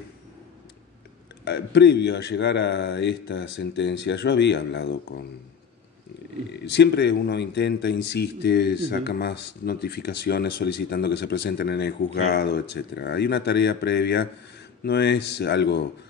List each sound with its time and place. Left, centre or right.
1.4 s speech: left
6.5 s speech: left